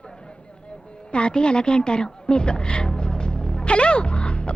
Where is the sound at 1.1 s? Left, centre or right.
Left.